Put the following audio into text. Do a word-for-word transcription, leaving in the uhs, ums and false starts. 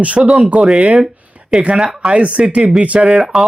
সংশোধন করে এখানে আইসিটি বিচারের।